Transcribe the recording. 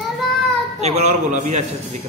एक बार और बोलो, अभी अच्छे से दिख।